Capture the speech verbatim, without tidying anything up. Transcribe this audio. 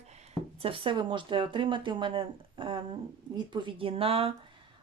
Це все ви можете отримати у мене е, відповіді на.